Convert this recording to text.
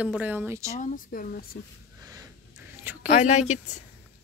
Buraya onu hiç. Aa, nasıl görmezsin? Çok I like it.